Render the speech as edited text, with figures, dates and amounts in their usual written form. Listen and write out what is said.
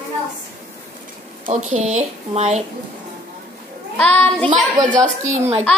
Okay, Mike. Mike Wazowski, Mike.